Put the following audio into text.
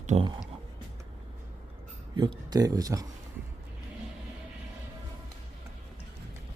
또 역대 의자.